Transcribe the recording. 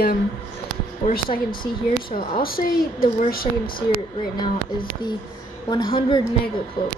Worst I can see here. So I'll say the worst I can see right now is the 100 Mega Cloak.